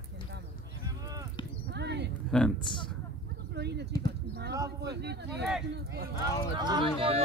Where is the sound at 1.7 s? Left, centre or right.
Right.